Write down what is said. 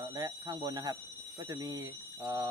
และข้างบนนะครับก็จะมี